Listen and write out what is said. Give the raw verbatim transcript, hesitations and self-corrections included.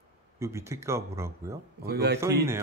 요 밑에 가 뭐라고요? 어, 여기 거기가 써있네요.